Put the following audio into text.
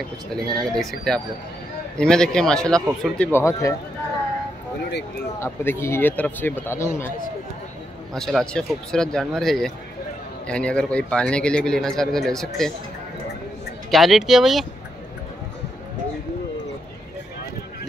कुछ तेलंगाना का देख सकते हैं आप लोग। इनमें देखिए माशाल्लाह खूबसूरती बहुत है। आपको देखिए ये तरफ से बता दूँ मैं, माशाल्लाह अच्छे खूबसूरत जानवर है ये, यानी अगर कोई पालने के लिए भी लेना चाह रहे तो ले सकते हैं। क्या रेट किया भैया?